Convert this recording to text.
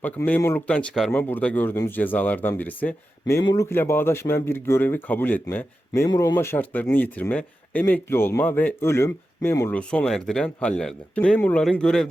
Bakın, memurluktan çıkarma burada gördüğümüz cezalardan birisi. Memurluk ile bağdaşmayan bir görevi kabul etme, memur olma şartlarını yitirme, emekli olma ve ölüm memurluğu sona erdiren hallerdir. Memurların görev